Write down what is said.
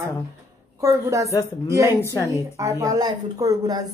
Curry Goodas just mention it. Or yeah. Life with Curry Goodas.